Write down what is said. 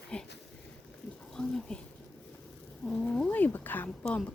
เฮ้ย เป็นพวงอยู่พี่ โอ้ย บักขามป้อมบัก